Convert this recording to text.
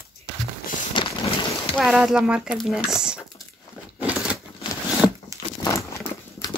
واعرة هاد la marque البنات.